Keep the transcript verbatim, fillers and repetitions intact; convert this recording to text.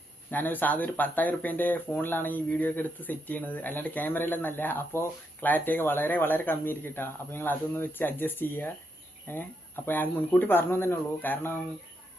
ഞാനൊരു സാധാ ഒരു പത്തായിരം റുപ്യേന്റെ ഫോണിലാണ് ഈ വീഡിയോ ഒക്കെ എടുത്ത് സെറ്റ് ചെയ്യണത്, അല്ലാണ്ട് ക്യാമറയിലൊന്നല്ല. അപ്പോൾ ക്ലാരിറ്റിയൊക്കെ വളരെ വളരെ കമ്മിയായിരിക്കും കേട്ടോ. അപ്പോൾ നിങ്ങൾ അതൊന്ന് വെച്ച് അഡ്ജസ്റ്റ് ചെയ്യുക. ഏഹ് അപ്പോൾ ഞാൻ മുൻകൂട്ടി പറഞ്ഞു തന്നെ ഉള്ളൂ, കാരണം.